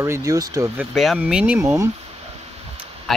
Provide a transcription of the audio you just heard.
Reduced to a bare minimum.